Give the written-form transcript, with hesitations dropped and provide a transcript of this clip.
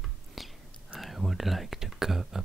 I would like to go.